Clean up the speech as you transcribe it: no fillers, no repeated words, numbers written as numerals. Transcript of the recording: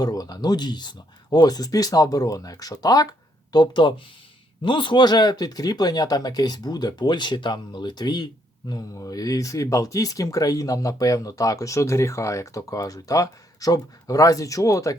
Оборона. Ну, дійсно. Ось, успішна оборона, якщо так. Тобто, ну, схоже, підкріплення там якесь буде Польщі, там, Литві, ну, і Балтійським країнам, напевно, також, що гріха, як то кажуть, та? Щоб в разі чого так.